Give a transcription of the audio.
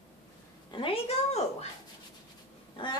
And there you go. Now that